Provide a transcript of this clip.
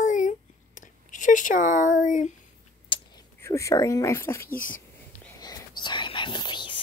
So sorry. So sorry, my fluffies. Sorry, my fluffies.